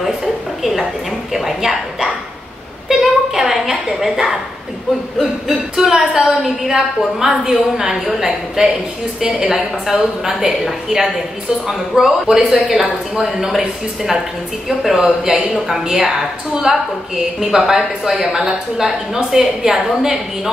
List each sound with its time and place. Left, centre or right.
0.0 s a woman's voice: centre
2.9 s a sound: centre
5.2 s a woman's voice: centre
8.3 s a woman's voice: centre
14.7 s a woman's voice: centre